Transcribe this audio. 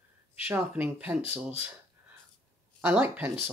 Sharpening pencils. I like pencils.